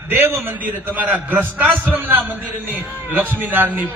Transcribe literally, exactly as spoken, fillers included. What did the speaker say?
દેવ મંદિર, તમારા ગ્રસ્તાશ્રમના મંદિરની લક્ષ્મીનારાયણની.